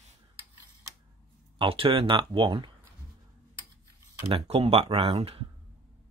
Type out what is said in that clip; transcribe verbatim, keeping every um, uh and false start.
I'll turn that one and then come back round.